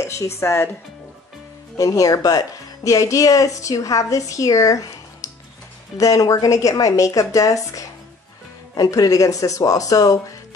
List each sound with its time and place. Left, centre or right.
0.0 s a woman's voice: left
1.8 s speech: left